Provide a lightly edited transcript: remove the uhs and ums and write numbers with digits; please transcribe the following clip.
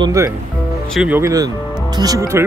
건데 지금 여기는 2시부터.